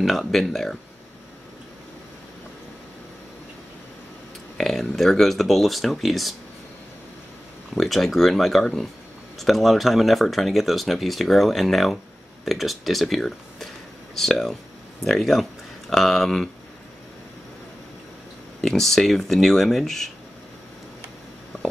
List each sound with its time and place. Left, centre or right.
0.0 s speech: centre
4.6 s speech: centre
7.7 s speech: centre
18.6 s speech: centre